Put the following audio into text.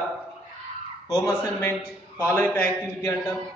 Home assignment, follow up activity అంటాం.